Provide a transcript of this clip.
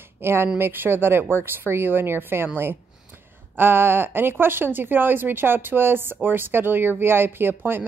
and make sure that it works for you and your family. Any questions, you can always reach out to us or schedule your VIP appointment.